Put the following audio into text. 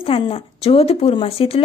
રાજસ્થાનના જોધપુરમાં શીતલા.